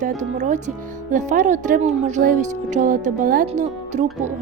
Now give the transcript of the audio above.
Році Лифар отримав можливість очолити балетну трупу.